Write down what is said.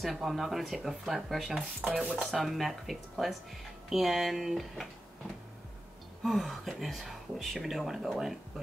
Simple. I'm not going to take a flat brush. I'll spray it with some MAC Fix Plus. And oh goodness, what shimmer do I want to go in?